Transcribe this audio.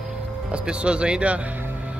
As pessoas ainda.